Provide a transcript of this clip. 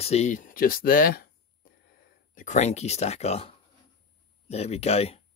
See just there, the Cranchi Stacker. There we go.